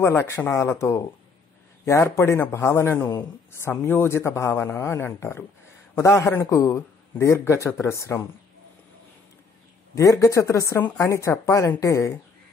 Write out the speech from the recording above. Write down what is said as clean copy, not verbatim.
లక్షణాలతో ఏర్పడిన భావనను సంయోజిత భావన అని అంటారు. ఉదాహరణకు దీర్ఘచతురస్రం. దీర్ఘచతురస్రం అని చెప్పాలంటే